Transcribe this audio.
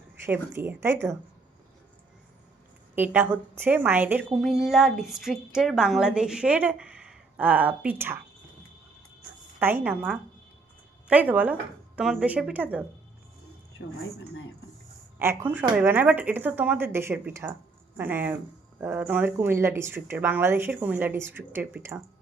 Shape দিয়ে, তাই তো? এটা হচ্ছে মায়েদের কুমিল্লা ডিস্ট্রিক্টের বাংলাদেশের পিঠা, তাই না মা? তাই তো বলো, তোমার দেশের পিঠা তো? সবাই বানায় এখন। এখন সবাই বানায়, বাট এটা তো তোমাদের দেশের পিঠা, মানে তোমাদের কুমিল্লা ডিস্ট্রিক্টের, বাংলাদেশের কুমিল্লা ডিস্ট্রিক্টের পিঠা।